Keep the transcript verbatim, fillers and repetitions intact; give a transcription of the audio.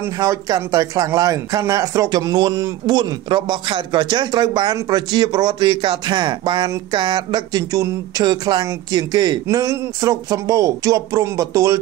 ហោចកាន់តែខ្លាំងឡើង ខណៈស្រុកចំនួនបួនរបស់ខេត្តក្រចេះត្រូវបានប្រជាពលរដ្ឋរាយការណ៍ថាបានការដឹកជញ្ជូនឈើខ្លាំងជាងគេ និងស្រុកសម្បូរជាប់ព្រំប្រទល់។